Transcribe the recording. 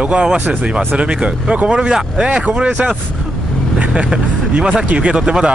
横浜市です。今鶴見区。うわ、木漏れ日だ。木漏れ日チャンス。今さっき受け取ってまだ。